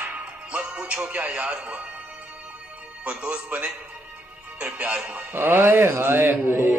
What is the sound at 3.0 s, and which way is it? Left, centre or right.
Speech, right.